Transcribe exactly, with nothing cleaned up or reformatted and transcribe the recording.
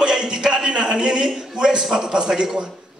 Ya itikadi na nini, huwezi pata Pastor Gikwa.